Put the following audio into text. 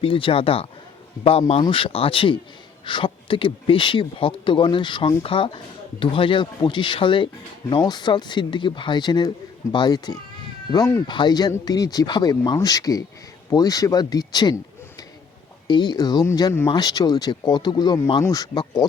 পীরজাদা বা মানুষ আছে, সবথেকে বেশি ভক্তগণের সংখ্যা 2025 সালে নওশাদ সিদ্দিকী ভাইজানের বাড়িতে। এবং ভাইজান তিনি যেভাবে মানুষকে পরিষেবা দিচ্ছেন, এই রমজান মাস চলছে, কতগুলো মানুষ বা কত।